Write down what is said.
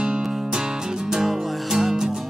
No, I have.